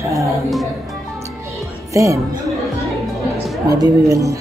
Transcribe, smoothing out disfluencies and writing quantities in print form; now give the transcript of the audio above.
Then maybe we will.